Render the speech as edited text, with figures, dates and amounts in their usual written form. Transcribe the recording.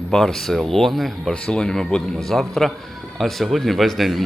Барселони. В Барселоні ми будемо завтра, а сьогодні весь день.